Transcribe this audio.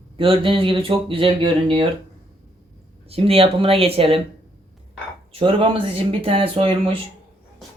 Gördüğünüz gibi çok güzel görünüyor. Şimdi yapımına geçelim. Çorbamız için bir tane soyulmuş.